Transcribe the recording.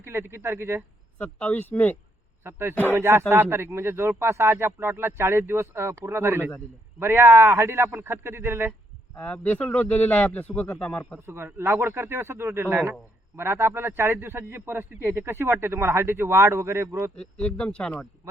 केले किती तारखेचे? 27 मे. 27 मे, म्हणजे आज 6 27 मे. तारीख, म्हणजे जवळपास आज या प्लॉटला 40 दिवस पूर्ण झालेले. पूर्ण झालेले. बरं, या हळदीला आपण खत कधी दिलेलं आहे? बेसल डोस दिलेला आहे आपल्या सुखकर्ता मार्फत. लागवड करते वेळेस डोस दिलेला आहे ना? हो. बरं, आता आपल्याला 40 दिवसाची जी परिस्थिती आहे ते कशी वाटते तुम्हाला? हळदीची वाढ वगैरे, ग्रोथ? एकदम छान वाटते.